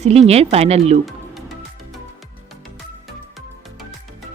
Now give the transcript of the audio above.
সিলিংয়ের final look.